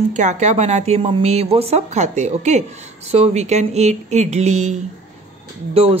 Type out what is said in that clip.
क्या क्या बनाती है मम्मी, वो सब खाते. Okay, so we can eat idli, dosa.